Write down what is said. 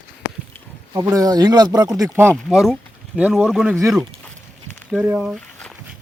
આપણે હિંગળાજ પ્રાકૃતિક ફાર્મ મારું ને એનું ઓર્ગોનિક જીરું. ત્યારે આ.